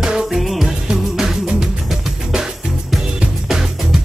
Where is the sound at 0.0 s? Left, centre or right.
Centre.